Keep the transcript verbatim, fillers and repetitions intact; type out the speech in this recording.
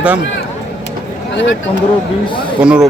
দাম? এই পনেরো বিশ। পনেরো।